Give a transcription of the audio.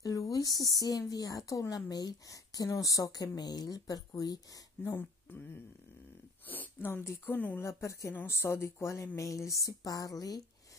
Lui si sia inviato una mail che non so che mail, per cui non dico nulla perché non so di quale mail si parli.